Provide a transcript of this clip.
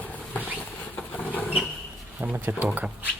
แล้วมันจะตกครับ